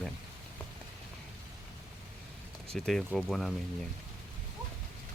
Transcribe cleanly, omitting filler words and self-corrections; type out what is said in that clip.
Yan. Tapos ito yung kubo namin. Yan.